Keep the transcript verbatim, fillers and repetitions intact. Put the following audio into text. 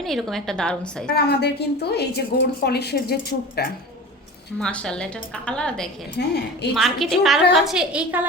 এরকম একটা দারুণ সাইজ। আর আমাদের কিন্তু এই যে গোল্ড পলিশের যে চুড়টা, মাশাআল্লাহ, এটা কালার দেখেন। হ্যাঁ, এই মার্কেটে কারো কাছে এই কালার।